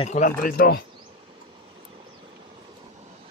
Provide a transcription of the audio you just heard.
Kulantrito.